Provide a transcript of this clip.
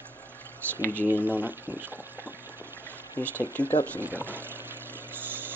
Squeegee end on it. And you just take two cups and you go.